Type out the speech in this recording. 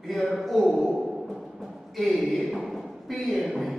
Here O, A, P and B.